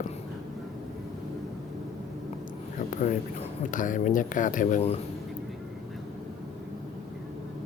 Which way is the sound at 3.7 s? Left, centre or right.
Left.